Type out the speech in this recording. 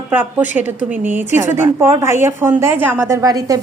প্রাপ্য সেটা তুমি নিয়ে। কিছুদিন পর ভাইয়া ফোন দেয় যে আমাদের বাড়িতে।